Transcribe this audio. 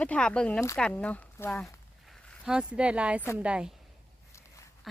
ไปถ่าเบิ่งน้ำกันเนาะว่า เฮาสิได้หลายส่ำใด